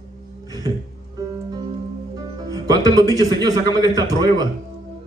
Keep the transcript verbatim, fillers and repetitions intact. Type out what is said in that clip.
¿Cuánto hemos dicho, Señor, sácame de esta prueba?